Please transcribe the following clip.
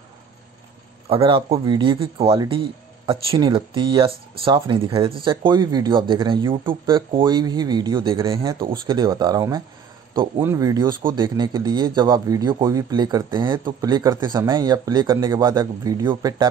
अगर आपको वीडियो की क्वालिटी अच्छी नहीं लगती या साफ़ नहीं दिखाई देती, चाहे कोई भी वीडियो आप देख रहे हैं यूट्यूब पे, कोई भी वीडियो देख रहे हैं तो उसके लिए बता रहा हूँ मैं। तो उन वीडियोस को देखने के लिए जब आप वीडियो कोई भी प्ले करते हैं तो प्ले करते समय या प्ले करने के बाद अगर वीडियो पे टैप।